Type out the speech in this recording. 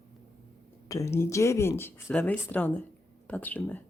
Czyli 9 z lewej strony. Patrzymy.